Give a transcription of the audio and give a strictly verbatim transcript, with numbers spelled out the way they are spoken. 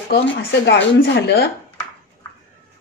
कोकम असं गाळून झालं.